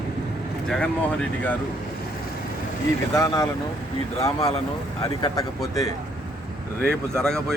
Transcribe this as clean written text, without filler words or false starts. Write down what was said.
జగన్మోహన్ రెడ్డి గారు ఈ విధానాలను, ఈ డ్రామాలను అరికట్టకపోతే రేపు జరగబోయే